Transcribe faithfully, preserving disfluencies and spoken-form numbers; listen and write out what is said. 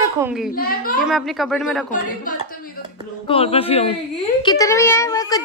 रखूंगी, ये मैं अपनी कबर्ड में रखूंगी। और परफ्यूम कितने भी है? वो।